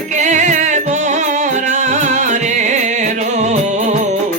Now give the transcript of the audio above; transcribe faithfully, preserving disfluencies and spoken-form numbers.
কে বরারে rho.